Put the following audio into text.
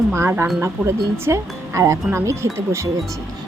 মা রান্না করে দিয়েছে, আর এখন আমি খেতে বসে গেছি।